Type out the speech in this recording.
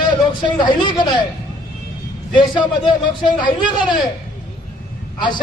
लोकशाही राहिली का नाही? देशामध्ये लोकशाही राहिली का नाही? अशा.